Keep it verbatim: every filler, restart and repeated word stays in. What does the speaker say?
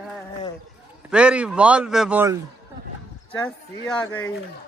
मेरी बॉल पे बॉल चस ही आ गई।